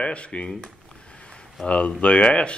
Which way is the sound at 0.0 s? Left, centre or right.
Left.